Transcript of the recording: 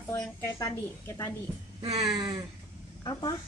Atau yang kayak tadi, kayak tadi. Nah, Apa?